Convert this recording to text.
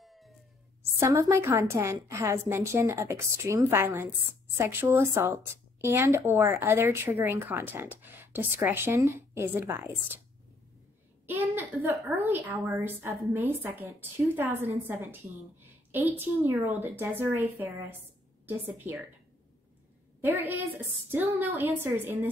Some of my content has mention of extreme violence, sexual assault, and or other triggering content. Discretion is advised. In the early hours of May 2nd, 2017, 18-year-old Desiree Farris disappeared. There is still no answers in this